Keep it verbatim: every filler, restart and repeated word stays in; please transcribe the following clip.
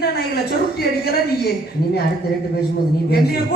நாய்களை சொருட்டி அடிக்கிற நீ. இனிமே அடுத்த ரேட்டு பேசும்போது நீ பேசு. என்னைய.